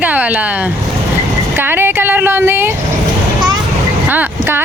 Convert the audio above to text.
కావాలా? కార్ ఏ కలర్లో ఉంది? కార్.